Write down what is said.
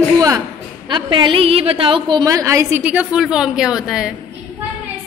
हुआ। अब पहले ये बताओ कोमल, आईसीटी का फुल फॉर्म क्या होता है?